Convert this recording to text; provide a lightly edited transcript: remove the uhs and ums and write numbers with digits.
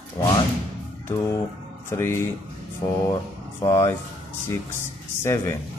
1 2 3 4 5 6 7.